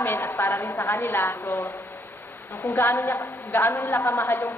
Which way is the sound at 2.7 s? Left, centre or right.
Left.